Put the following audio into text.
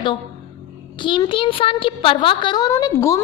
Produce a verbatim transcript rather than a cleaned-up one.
दो। कीमती इंसान की परवाह करो और उन्हें गुम।